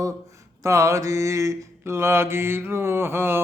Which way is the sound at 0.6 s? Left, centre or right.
Right.